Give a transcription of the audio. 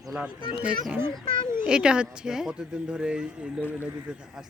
দেখেন, এটা হচ্ছে কতদিন ধরে এই নদীতে?